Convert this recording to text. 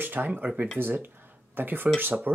First time or repeat visit, thank you for your support.